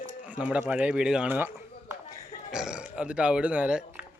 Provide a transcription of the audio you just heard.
നമ്മുടെ പഴയ വീട് കാണുക. എന്നിട്ട് അവിടെ നേരെ.